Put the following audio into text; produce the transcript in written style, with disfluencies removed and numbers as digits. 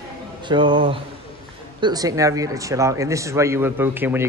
So, little sitting area to chill out, and this is where you will book in when you